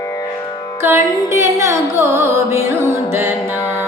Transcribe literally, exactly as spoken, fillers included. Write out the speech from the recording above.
ಕಂಡೆನ ಗೋವಿಂದನ.